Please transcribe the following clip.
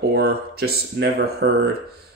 or just never heard.